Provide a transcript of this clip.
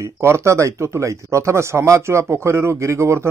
କର୍ତ୍ତା ଦାୟିତ୍ୱ ତୁଲାଇଥିଲେ। ପ୍ରଥମେ ସମାଚୁଆ ପୋଖରୀରୁ ଗିରିଗୋବର୍ଦ୍ଧନ।